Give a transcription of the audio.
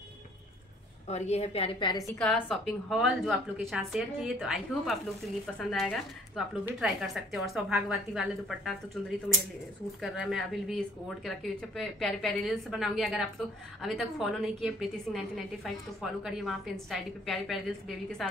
और ये है प्यारे प्यारे सी का शॉपिंग हॉल जो आप लोग के साथ शेयर किए। तो I hope आप लोग के लिए पसंद आएगा, तो आप लोग भी ट्राई कर सकते हो। और सौभाग्यवती वाले दुपट्टा तो चुंदरी तो मैं सूट कर रहा है, मैं अभी भी इसको ओढ़ के रखी हुई थी। प्यारे प्यारे रील्स बनाऊंगी। अगर आप तो अभी तक फॉलो नहीं किए प्रीति सिंह 1995 तो फॉलो करिए वहाँ पे इंस्टा आईडी पे प्यारे प्यारे रील्स बेबी के साथ।